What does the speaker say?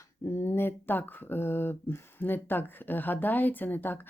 Не так гадається, не так.